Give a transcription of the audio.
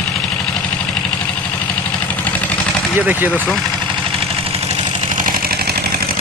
ये देखिए दोस्तों।